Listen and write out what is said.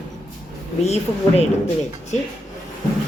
ബീഫും കൂടെ എടുത്ത് വെച്ച്.